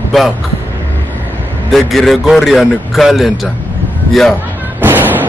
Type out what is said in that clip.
Back the Gregorian calendar. Yeah.